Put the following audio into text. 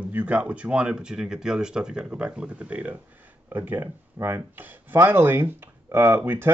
You got what you wanted, but you didn't get the other stuff. You got to go back and look at the data again, right? Finally, we